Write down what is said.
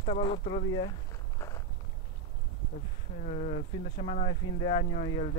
Estaba el otro día, el fin de semana de fin de año y el de